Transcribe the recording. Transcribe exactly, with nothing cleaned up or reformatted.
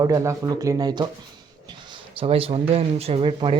Body ಎಲ್ಲ full clean ಆಯಿತು. So guys, ಒಂದೇ ನಿಮಿಷ ವೇಟ್ ಮಾಡಿ.